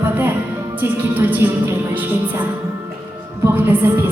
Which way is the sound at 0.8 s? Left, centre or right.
Right.